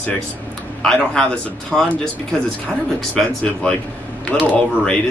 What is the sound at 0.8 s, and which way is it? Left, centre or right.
Speech, centre.